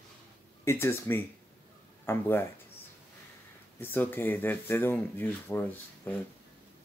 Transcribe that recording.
It's just me. I'm black. It's okay that they don't use words, but.